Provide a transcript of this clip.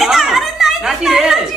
अरे नहीं। नाची रे।